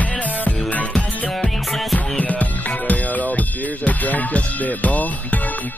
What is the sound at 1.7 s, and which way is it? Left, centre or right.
Music, centre.